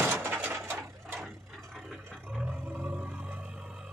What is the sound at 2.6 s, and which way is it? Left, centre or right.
Roar, centre.